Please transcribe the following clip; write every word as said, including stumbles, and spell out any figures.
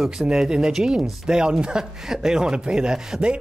in their in their jeans. They are not, they don't want to be there. They.